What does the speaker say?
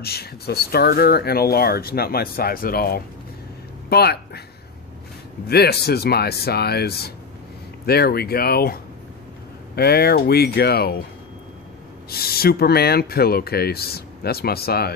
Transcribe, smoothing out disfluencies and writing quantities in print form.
It's a starter and a large, not my size at all. But this is my size. There we go. There we go. Superman pillowcase. That's my size.